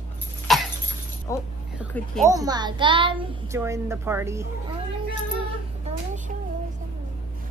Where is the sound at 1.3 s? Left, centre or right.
Centre.